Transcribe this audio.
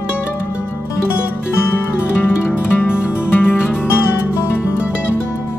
(no speech)